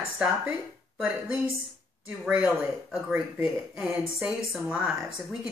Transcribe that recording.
Stop it, but at least derail it a great bit and save some lives. If we could